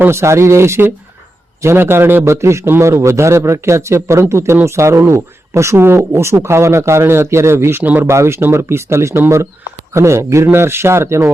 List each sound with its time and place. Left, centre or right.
0.0 s speech: right
8.1 s speech: right